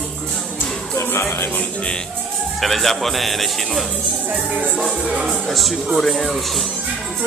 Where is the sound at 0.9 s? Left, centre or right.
Left.